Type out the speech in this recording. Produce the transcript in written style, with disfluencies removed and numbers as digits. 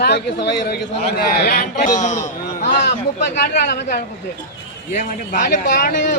30 కానీ రాలే అనుకుంటే. ఏమంటే బాగానే.